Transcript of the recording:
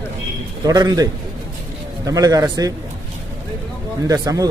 தொடர்ந்து தமிழக அரசு இந்த சமூக